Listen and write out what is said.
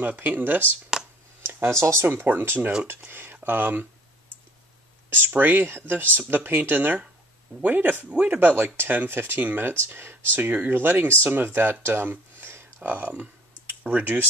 Painting this. And it's also important to note, spray the paint in there. Wait about like 10-15 minutes, so you're letting some of that reduce.